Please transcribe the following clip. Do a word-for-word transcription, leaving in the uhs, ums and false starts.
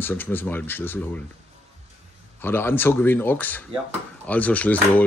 Sonst müssen wir halt einen Schlüssel holen. Hat er anzogen wie ein Ochs? Ja. Also Schlüssel holen.